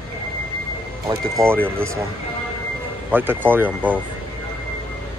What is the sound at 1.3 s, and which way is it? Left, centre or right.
Speech, centre.